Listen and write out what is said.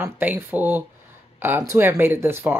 I'm thankful to have made it this far.